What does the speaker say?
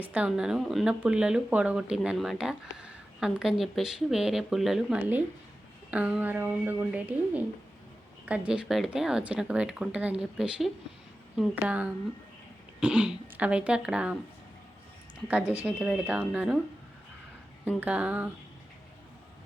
వేస్తూ ఉన్నాను. ఉన్న పుల్లలు పొడగొట్టింది అనమాట. అందుకని చెప్పేసి వేరే పుల్లలు మళ్ళీ రౌండ్గా ఉండేటి కట్ చేసి పెడితే వచ్చినాక పెట్టుకుంటుంది అని చెప్పేసి ఇంకా అవైతే అక్కడ కట్ చేసి అయితే పెడతా ఉన్నాను. ఇంకా.